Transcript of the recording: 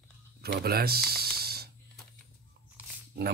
12.